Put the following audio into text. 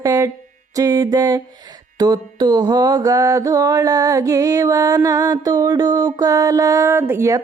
ಹೆಚ್ಚಿದೆ. ತುತ್ತು ಹೋಗದೊಳಗಿವನ ತುಡುಕಲ.